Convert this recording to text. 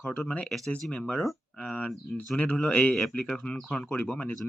ঘৰটোত মানে SHG মেম্বাৰৰ যোনে ধৰি লওক এই এপ্লিকেশ্যনখন কৰিব, মানে যোনে।